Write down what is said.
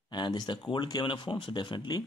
And this is the cold KMnO4, so definitely